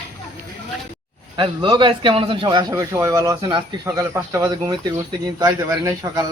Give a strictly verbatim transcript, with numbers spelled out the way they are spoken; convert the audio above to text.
Hello guys, কেমন আছেন সবাই? আশা করি সবাই ভালো আছেন। আজকে সকালে পাঁচটা বাজে ঘুমের থেকে উঠতে কিন্তু আইতে পারি নাই সকাল।